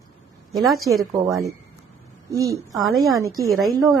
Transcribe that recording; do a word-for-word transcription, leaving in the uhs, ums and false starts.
ఎలా చేరుకోవాలి? ఈ ఆలయానికి రైల్లో.